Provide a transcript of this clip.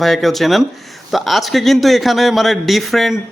ভাইয়াকেও চেনেন। তো আজকে কিন্তু এখানে মানে ডিফারেন্ট।